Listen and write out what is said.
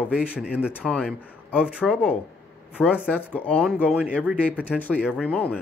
Salvation in the time of trouble. For us, that's ongoing every day, potentially every moment.